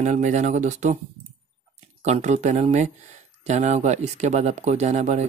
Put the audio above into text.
में जाना होगा दोस्तों, कंट्रोल पैनल में जाना होगा। इसके बाद आपको जाना पड़ेगा।